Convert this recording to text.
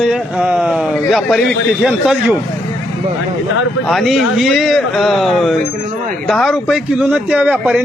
व्यापारी विकते ह्यांचाच घेऊन आणि ही 10 रुपये किलोनं त्या व्यापाऱ्यांनी.